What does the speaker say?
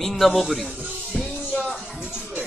みんなもぐり。